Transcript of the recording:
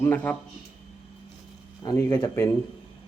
นะครับ อันนี้ก็จะเป็น